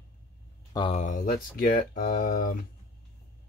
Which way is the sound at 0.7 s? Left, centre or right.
Left.